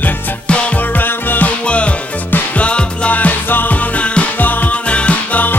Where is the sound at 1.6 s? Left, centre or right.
Left.